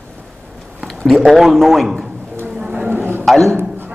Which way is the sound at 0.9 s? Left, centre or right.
Centre.